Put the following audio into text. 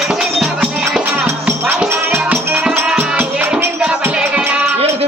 ఏడు.